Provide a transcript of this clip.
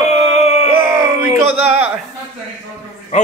Oh, we got that!